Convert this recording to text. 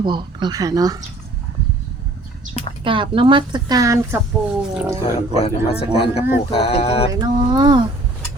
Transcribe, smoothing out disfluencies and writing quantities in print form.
บอกเนาะค่ะเนาะ กราบนมัสการค่ะปู่ ครับกราบนมัสการครับปู่ครับ เป็นจังไดเนาะ